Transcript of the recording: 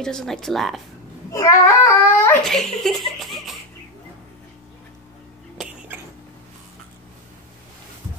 He doesn't like to laugh.